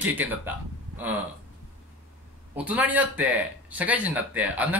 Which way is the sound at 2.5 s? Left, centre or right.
Centre.